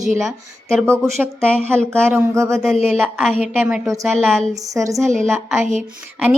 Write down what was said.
तर बघू शकताय, हलका रंग बदललेला आहे टॅमॅटोचा, लालसर झालेला आहे आणि.